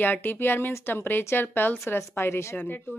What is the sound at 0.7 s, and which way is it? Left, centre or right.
Speech, left.